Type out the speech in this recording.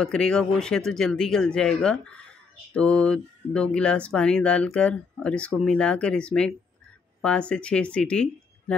बकरे का गोश्त है तो जल्दी गल जाएगा। तो 2 गिलास पानी डालकर और इसको मिलाकर इसमें 5 से 6 सीटी।